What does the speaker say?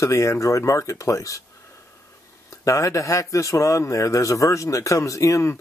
To the Android Marketplace. Now I had to hack this one on there. There's a version that comes in